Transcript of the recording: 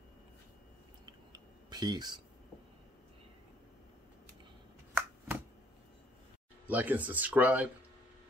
Peace. Like and subscribe.